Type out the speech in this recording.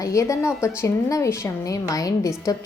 ఏదన్నా ఒక చిన్న విషయంని మైండ్ డిస్టర్బ్.